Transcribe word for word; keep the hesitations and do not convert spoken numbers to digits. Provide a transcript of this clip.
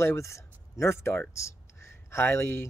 Play with Nerf darts. Highly.